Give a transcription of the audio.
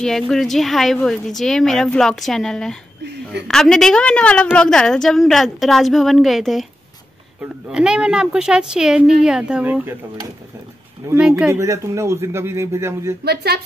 ये गुरुजी हाय बोल दीजिए, मेरा व्लॉग चैनल है। आपने देखा मैंने वाला व्लॉग डाला था जब हम राजभवन गए थे? नहीं, मैंने आपको शायद शेयर नहीं किया था वो। मैं कर भेजा तुमने उस दिन का भी नहीं भेजा मुझे। व्हाट्सएप।